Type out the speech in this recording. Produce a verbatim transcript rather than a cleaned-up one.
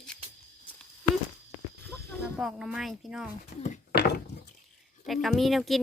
มาปอกหน่อไม้พี่น้อง แต่ก็มีแนวกิน